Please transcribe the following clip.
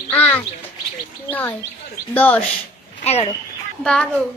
8, 9, 10, 11, 12।